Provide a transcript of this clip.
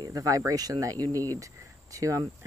the vibration that you need to